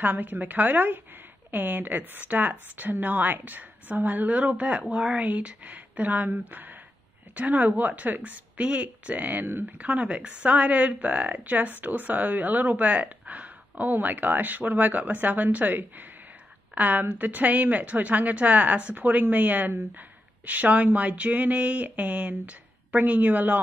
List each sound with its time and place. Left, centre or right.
0.0 s a woman's voice: right